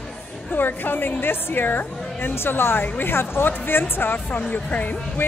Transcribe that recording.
Who are coming this year in July. We have Ot Vinta from Ukraine. We